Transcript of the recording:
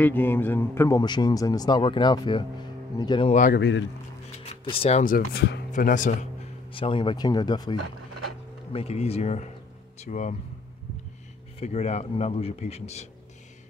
Games and pinball machines and it's not working out for you, and you're getting a little aggravated, the sounds of Vanessa selling Vikinga definitely make it easier to figure it out and not lose your patience.